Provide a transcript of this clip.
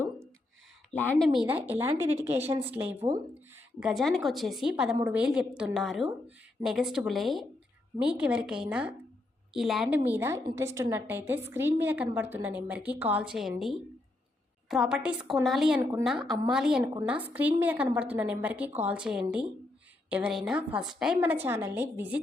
Land మీద ఎలాంటి litigations లేవు. గజానికి వచ్చేసి 13,000 చెప్తున్నారు, నెగోషియబులే. మీకు ఎవరికైనా ఈ ల్యాండ్ మీద ఇంట్రెస్ట్ ఉన్నట్టయితే స్క్రీన్ మీద కనబడుతున్న నెంబర్కి కాల్ చేయండి. ప్రాపర్టీస్ కొనాలి అనుకున్నా, అమ్మాలి అనుకున్నా స్క్రీన్ మీద కనబడుతున్న నెంబర్కి కాల్ చేయండి. ఎవరైనా ఫస్ట్ టైం మన ఛానల్ని విజిట్